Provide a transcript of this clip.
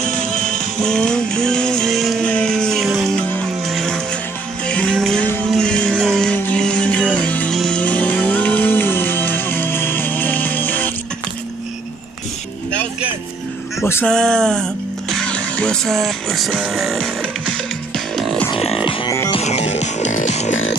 That was good. What's up? What's up? What's up?